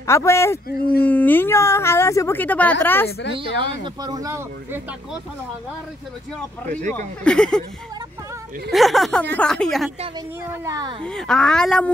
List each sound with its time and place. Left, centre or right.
0.0 s a woman's voice: centre
0.7 s speech: left
1.0 s a woman's voice: centre
3.1 s a woman's voice: left
3.3 s speech: right
7.2 s speech: centre
8.7 s speech: centre
10.6 s speech: centre
11.1 s speech: centre